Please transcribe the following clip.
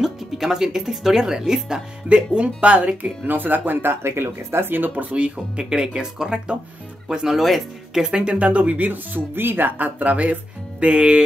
No típica, más bien esta historia realista de un padre que no se da cuenta de que lo que está haciendo por su hijo, que cree que es correcto, pues no lo es, que está intentando vivir su vida a través de